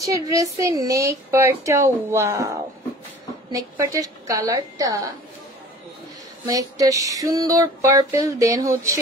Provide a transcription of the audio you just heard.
ড্রেসের নেক পার্টটা, ওয়াও, নেক পার্টের কালারটা মানে একটা সুন্দর পার্পল, দেন হচ্ছে।